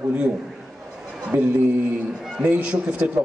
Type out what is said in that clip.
Kuljum billi ngħixu kif titlob.